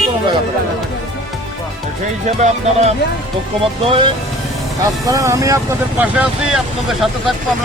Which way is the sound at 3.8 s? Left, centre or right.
Centre.